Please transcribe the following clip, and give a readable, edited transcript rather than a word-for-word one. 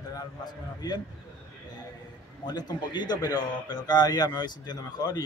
Entrenar más o menos bien. Molesto un poquito, pero cada día me voy sintiendo mejor.